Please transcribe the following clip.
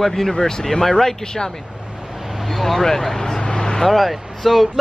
Web University. Am I right, Kashami? You are correct. All right, so